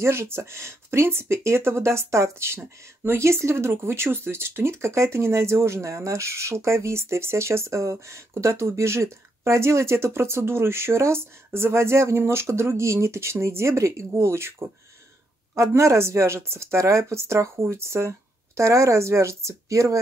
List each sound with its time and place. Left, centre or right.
0.0 s speech: right